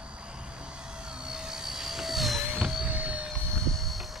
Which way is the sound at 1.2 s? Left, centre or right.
Centre.